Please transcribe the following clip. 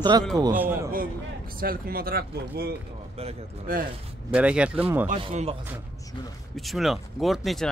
Qimmatroq bu. Bu sal qimmatroq bu. Bu Bereketli. He. Bereketlimi? Ayt buni bahasini. 3 million. 3 million. Город necha?